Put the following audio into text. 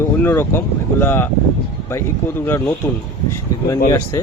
অন্যরকম এগুলা বা এই কবুতরগুলো নতুন এগুলো নিয়ে আসছে।